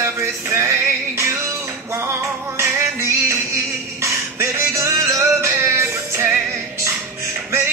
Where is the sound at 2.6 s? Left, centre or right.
Right.